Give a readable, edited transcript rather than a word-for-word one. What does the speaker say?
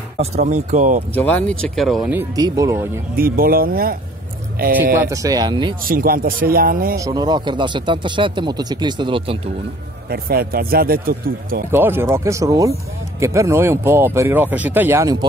Nostro amico Giovanni Ceccaroni di Bologna. Di Bologna. 56 anni. 56 anni. Sono rocker dal 77, motociclista dell'81. Perfetto, ha già detto tutto. Cose, Rockers Rule, che per noi è un po', per i rockers italiani, un po'